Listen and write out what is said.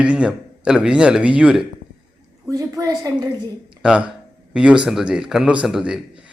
വിഴിഞ്ഞം അല്ല, വിഴിഞ്ഞമല്ല, Viyyur. Poojappura central jail. ആ, Viyyur central jail, Kannur central jail.